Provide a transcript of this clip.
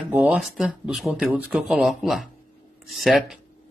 Gosta dos conteúdos que eu coloco lá, certo?